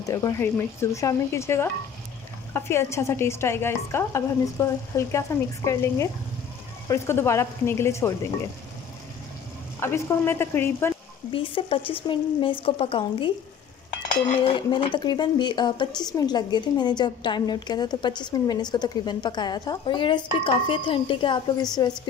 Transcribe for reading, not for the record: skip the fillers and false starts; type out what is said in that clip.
अदरक और हरी मिर्च ज़रूर शामिल कीजिएगा, काफ़ी अच्छा सा टेस्ट आएगा इसका। अब हम इसको हल्का सा मिक्स कर लेंगे और इसको दोबारा पकने के लिए छोड़ देंगे। अब इसको मैं तकरीबन 20 से 25 मिनट में इसको पकाऊंगी। तो मैंने तकरीबन 25 मिनट लग गए थे, मैंने जब टाइम नोट किया था तो 25 मिनट मैंने इसको तकरीबन पकाया था। और ये रेसिपी काफ़ी ऑथेंटिक है, आप लोग इस रेसिपी